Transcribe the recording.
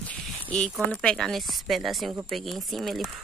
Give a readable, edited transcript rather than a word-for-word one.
E aí, quando pegar nesses pedacinhos que eu peguei em cima, ele